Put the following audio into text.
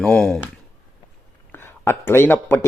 అట్లైనప్పటికీ.